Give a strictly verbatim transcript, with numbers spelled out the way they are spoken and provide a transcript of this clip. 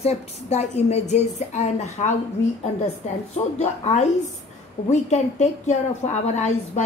The images and how we understand. So the eyes, we can take care of our eyes by